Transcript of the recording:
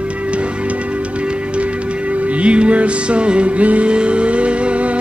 You were so good.